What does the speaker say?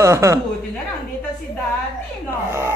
Buti na lang, dito si Daddy, no?